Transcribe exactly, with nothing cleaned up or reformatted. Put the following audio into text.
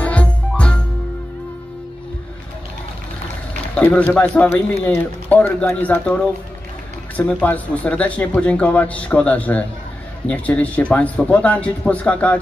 I proszę Państwa, w imieniu organizatorów chcemy Państwu serdecznie podziękować. Szkoda, że nie chcieliście Państwo potańczyć, poskakać.